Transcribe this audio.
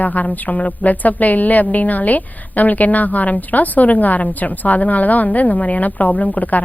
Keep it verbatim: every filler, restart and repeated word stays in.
ஆக ஆரம்பிச்சிடும். நம்மளுக்கு பிளட் சப்ளை இல்லை அப்படின்னாலே நம்மளுக்கு என்ன ஆக ஆரம்பிச்சிடும்? சுருங்க ஆரம்பிச்சிடும். ஸோ அதனால தான் வந்து இந்த மாதிரியான ப்ராப்ளம் கொடுக்க.